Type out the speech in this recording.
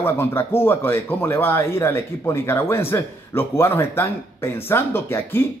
Contra Cuba, cómo le va a ir al equipo nicaragüense. Los cubanos están pensando que aquí